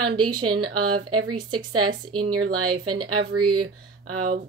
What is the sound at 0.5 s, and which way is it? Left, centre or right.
Speech, right.